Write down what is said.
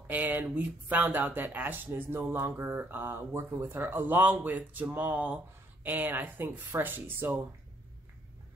And we found out that Ashton is no longer working with her, along with Jamal and I think Freshie. So